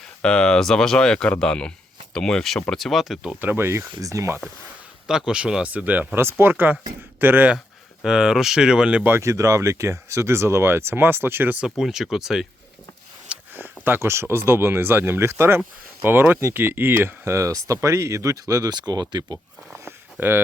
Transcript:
Заважає кардану. Тому якщо працювати, то треба їх знімати. Також у нас іде розпорка, тире, розширювальний бак гідравліки. Сюди заливається масло через сапунчик оцей. Також оздоблений заднім ліхтарем, поворотники і стопорі йдуть ледовського типу.